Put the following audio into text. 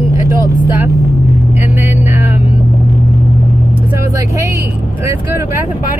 Adult stuff. And then, so I was like, hey, let's go to Bath and Body.